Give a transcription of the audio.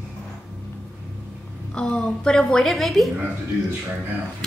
Oh, but avoid it maybe? You don't have to do this right now.